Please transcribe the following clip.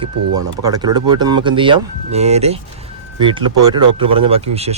പോവുകയാണ്. അപ്പോൾ കടക്കിലോട്ട് പോയിട്ട് നമുക്ക് എന്ത് ചെയ്യാം, നേരെ വീട്ടിൽ പോയിട്ട് ഡോക്ടർ പറഞ്ഞ ബാക്കി വിശേഷം.